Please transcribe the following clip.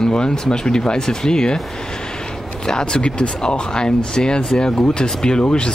Wollen, zum Beispiel die weiße Fliege. Dazu gibt es auch ein sehr, sehr gutes biologisches